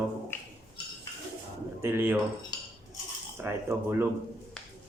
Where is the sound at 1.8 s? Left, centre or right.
Centre.